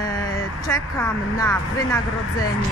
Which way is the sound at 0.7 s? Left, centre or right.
Centre.